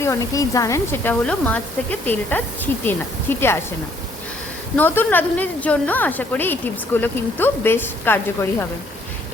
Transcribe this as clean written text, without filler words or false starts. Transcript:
অনেকেই জানেন, সেটা হলো মাছ থেকে তেলটা ছিটে আসে না। নতুন রাঁধুনির জন্য আশা করি এই টিপসগুলো কিন্তু বেশ কার্যকরী হবে।